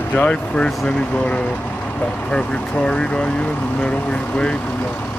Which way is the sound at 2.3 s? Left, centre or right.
Centre.